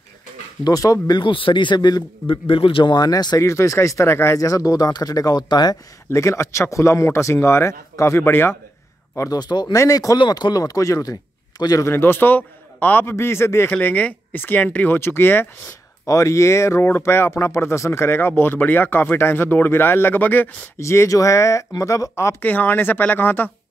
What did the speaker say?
दोस्तों बिल्कुल शरीर से बिल्कुल जवान है। शरीर तो इसका इस तरह का है जैसा दो दांत कटड़े का होता है, लेकिन अच्छा खुला मोटा सिंगार है, काफ़ी बढ़िया। और दोस्तों नहीं नहीं, खोलो मत, खोलो मत, कोई ज़रूरत नहीं, कोई ज़रूरत नहीं। दोस्तों आप भी इसे देख लेंगे, इसकी एंट्री हो चुकी है और ये रोड पे अपना प्रदर्शन करेगा, बहुत बढ़िया। काफ़ी टाइम से दौड़ भी रहा है। लगभग ये जो है मतलब आपके यहाँ आने से पहले कहाँ था?